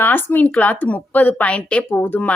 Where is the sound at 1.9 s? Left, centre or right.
Left.